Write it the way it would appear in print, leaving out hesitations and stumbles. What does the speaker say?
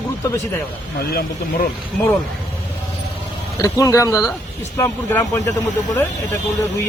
গুরুত্ব বেশি দেয় ওরা। মাঝিরাম বলতে মোরল। মোরল। এটা কোন গ্রাম দাদা? ইসলামপুর গ্রাম পঞ্চায়েতের মধ্যে পড়ে। এটা করলে রুই।